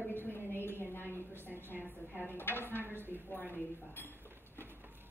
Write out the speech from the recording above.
Between an 80 and 90% chance of having Alzheimer's before I'm 85.